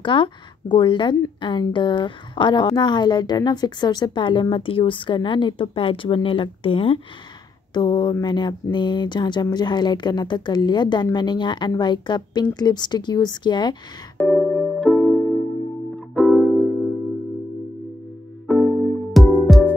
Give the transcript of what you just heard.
का golden and और अपना हाइलाइटर ना फिक्सर से पहले मत यूज़ करना, नहीं तो पैच बनने लगते हैं। तो मैंने अपने जहाँ जहाँ मुझे हाईलाइट करना था कर लिया। Then मैंने यहाँ NY का pink lipstick use किया है।